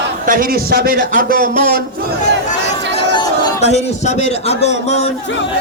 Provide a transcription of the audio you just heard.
তাহিরি সাহেবের আগমন, তাহিরি সাহেবের আগমন।